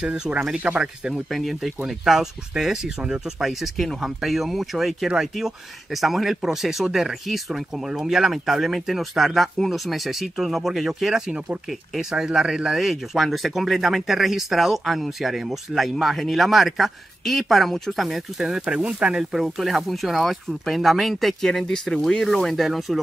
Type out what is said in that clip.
De Sudamérica, para que estén muy pendientes y conectados. Ustedes, si son de otros países que nos han pedido mucho, hey, quiero aditivo, estamos en el proceso de registro. En Colombia lamentablemente nos tarda unos mesecitos, no porque yo quiera, sino porque esa es la regla de ellos. Cuando esté completamente registrado, anunciaremos la imagen y la marca. Y para muchos también que ustedes me preguntan, el producto les ha funcionado estupendamente, quieren distribuirlo, venderlo en su